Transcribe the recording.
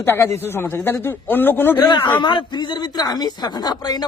টাকা দিছিস, সমস্যা কি? তাহলে তুই অন্য কোনো আমার ফ্রিজের ভিতরে আমি 7 আপ রাই না।